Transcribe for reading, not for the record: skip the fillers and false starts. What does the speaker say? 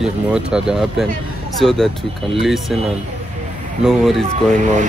Him what had happened so that we can listen and know what is going on.